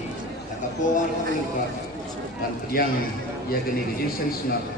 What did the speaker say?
Ha ka por kaba lyngkot ban pdiang ïa kane ka jingseng sngap.